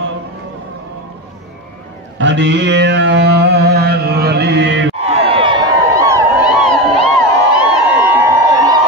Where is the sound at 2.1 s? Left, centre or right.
Right.